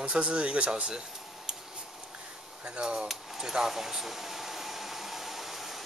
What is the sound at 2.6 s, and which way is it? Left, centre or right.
Speech, right.